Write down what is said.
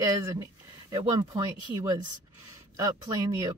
is. And at one point he was up playing the